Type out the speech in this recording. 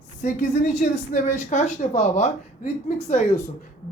8'in içerisinde 5 kaç defa var? Ritmik sayıyorsun.